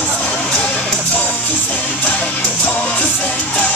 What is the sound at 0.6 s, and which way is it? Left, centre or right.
Music, left.